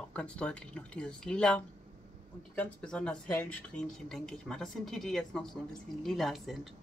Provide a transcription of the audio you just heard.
Auch ganz deutlich noch dieses Lila. Und die ganz besonders hellen Strähnchen, denke ich mal. Das sind die, die jetzt noch so ein bisschen lila sind.